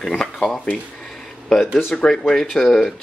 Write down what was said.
My coffee. But this is a great way to